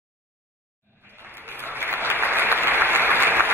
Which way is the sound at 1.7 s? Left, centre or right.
Right.